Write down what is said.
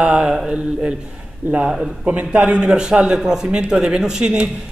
El comentario universal del conocimiento de Venusini.